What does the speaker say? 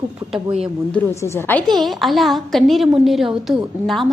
పుట్టబోయే ముందు రోజే అయితే అలా కన్నీరు మున్నీరు అవుతూ.